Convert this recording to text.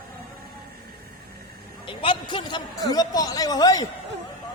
ไอ้วันขึ้นไปทำเขือเปาะอะไรวะเฮ้ย